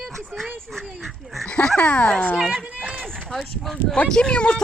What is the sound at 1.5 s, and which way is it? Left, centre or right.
Speech, left.